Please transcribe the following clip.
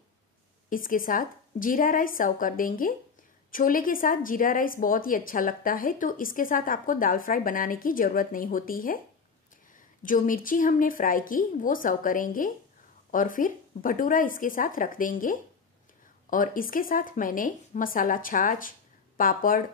इसके साथ जीरा राइस सर्व कर देंगे। छोले के साथ जीरा राइस बहुत ही अच्छा लगता है, तो इसके साथ आपको दाल फ्राई बनाने की जरूरत नहीं होती है। जो मिर्ची हमने फ्राई की वो सर्व करेंगे और फिर भटूरा इसके साथ रख देंगे। और इसके साथ मैंने मसाला छाछ, पापड़।